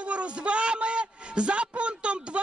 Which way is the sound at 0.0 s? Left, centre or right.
Right.